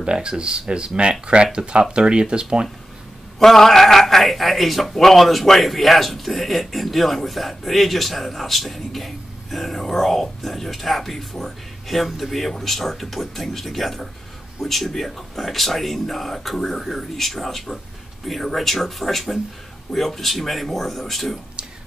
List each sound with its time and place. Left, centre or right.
0.0 s speech: right
3.3 s a man's voice: centre